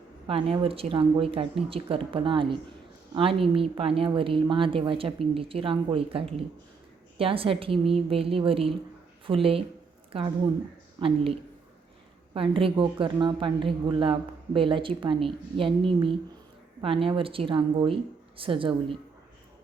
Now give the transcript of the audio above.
पाण्यावरची रांगोळी काढण्याची कल्पना आली आणि मी पाण्यावरील महादेवाच्या पिंडीची रांगोळी काढली. त्यासाठी मी वेलीवरील फुले काढून आणली. पांढरे गोकर्ण, पांढरे गुलाब, बेलाची पाने यांनी मी पाण्यावरची रांगोळी सजवली.